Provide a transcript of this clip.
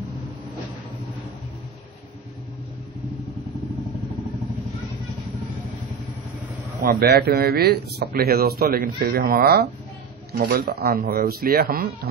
वहाँ बैटरी में भी सप्लाई है दोस्तों, लेकिन फिर भी हमारा मोबाइल तो ऑन हो गया। इसलिए हम।